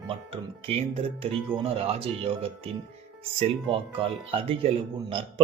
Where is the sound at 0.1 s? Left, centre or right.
Right.